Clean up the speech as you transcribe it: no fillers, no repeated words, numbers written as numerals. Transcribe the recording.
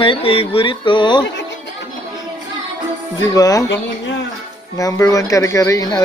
My favorite, oh. Di ba? Number one kare-kare in.